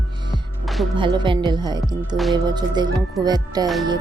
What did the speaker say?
খুব ভালো প্যান্ডেল হয়, কিন্তু এবছর দেখলাম খুব একটা ইয়ে।